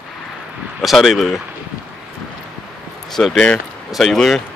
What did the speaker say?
That's how they live. What's up, Darren? That's how you live?